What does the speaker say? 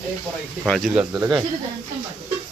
भाजीत घातलेलं काय?